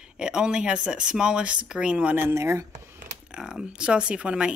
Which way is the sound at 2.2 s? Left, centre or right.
Right.